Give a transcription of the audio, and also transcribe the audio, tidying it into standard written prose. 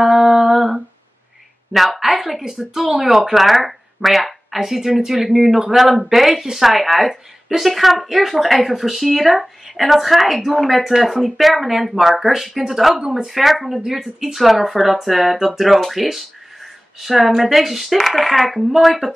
Nou, eigenlijk is de tol nu al klaar. Maar ja, hij ziet er natuurlijk nu nog wel een beetje saai uit. Dus ik ga hem eerst nog even versieren. En dat ga ik doen met van die permanent markers. Je kunt het ook doen met verf, maar dan duurt het iets langer voordat dat droog is. Dus met deze stiften ga ik een mooi patroon.